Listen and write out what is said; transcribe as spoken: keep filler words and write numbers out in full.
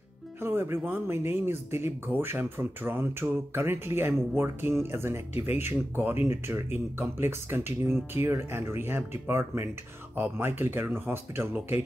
Hello everyone, my name is Dilip Ghosh. I'm from Toronto. Currently, I'm working as an activation coordinator in Complex Continuing Care and Rehab Department of Michael Garron Hospital located